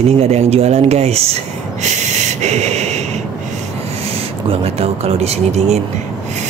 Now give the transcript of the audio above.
Ini nggak ada yang jualan guys. Gua nggak tahu kalau di sini dingin.